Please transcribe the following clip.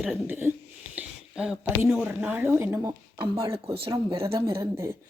இருந்து 11 நாளும் என்னமோ அம்பாளுக்கோசரம் விரதம் இருந்து.